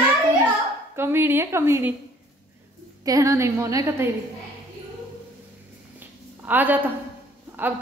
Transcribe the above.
कमीनी है कमीनी, कहना नहीं मोने कतई भी। आ जाता अब।